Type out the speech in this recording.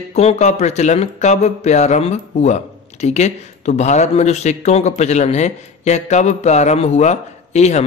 सिक्कों का प्रचलन कब प्रारंभ हुआ? ठीक है, तो भारत में जो सिक्कों का प्रचलन है यह कब प्रारंभ हुआ, ये हमें।